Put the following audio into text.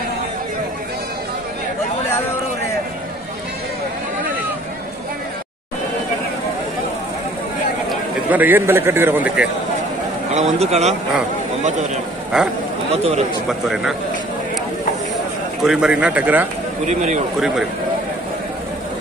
ಯಜಮಾನ್ರೆ, ಏನ್ ಬೆಲೆ ಕಟ್ಟಿದಿರ ಒಂದಕ್ಕೆ? ಅಣ್ಣ ಒಂದು ಕಣ 9.5. 9.5. 9.5ನಾ? ಕುರಿಮರಿನಾ ಟಗರ? ಕುರಿಮರಿ. ಕುರಿಮರಿ.